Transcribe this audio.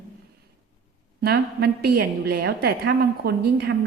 นะมันเปลี่ยนอยู่แล้ว แต่ถ้าบางคนยิ่งทำ